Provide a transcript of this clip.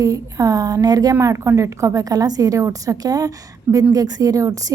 ನೆರಿಗೆ ಮಾಡ್ಕೊಂಡು ಇಟ್ಕೋಬೇಕಲ್ಲ ಸೀರೆ ಉಡ್ಸೋಕ್ಕೆ, ಬಿಂದಿಗೆಗೆ ಸೀರೆ ಉಡ್ಸಿ.